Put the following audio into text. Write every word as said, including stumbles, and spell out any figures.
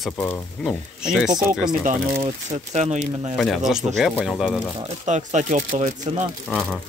По, ну, Они шесть, упаковками, да, но ц- цену именно я сказал. Понятно, За штуку, я понял, да-да-да. Это, кстати, оптовая цена. Ага.